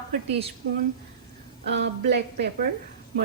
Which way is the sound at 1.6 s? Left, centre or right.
Right.